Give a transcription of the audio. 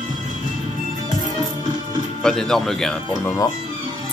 Pas d'énormes gains pour le moment.